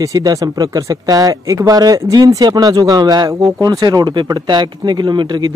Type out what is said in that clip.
सीधा संपर्क कर सकता है। एक बार जींद से अपना जो गांव है वो कौन से रोड पे पड़ता है, कितने किलोमीटर की?